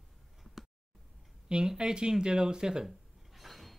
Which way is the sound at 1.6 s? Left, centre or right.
Centre.